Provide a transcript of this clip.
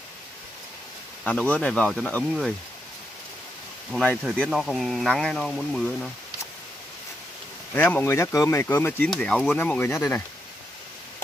Ăn đậu ớt này vào cho nó ấm người. Hôm nay thời tiết nó không nắng ấy, nó muốn mưa nó. Đấy mọi người nhá, cơm này cơm nó chín dẻo luôn đấy mọi người nhá, đây này.